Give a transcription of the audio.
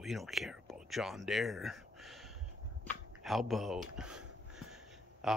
We don't care about John Deere. How about